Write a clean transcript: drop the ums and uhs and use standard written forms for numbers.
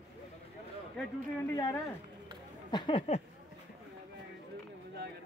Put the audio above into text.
ये टूटी घंटी जा रहे हैं।